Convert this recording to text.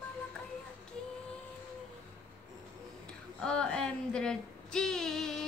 Malah kayak gini. OMG.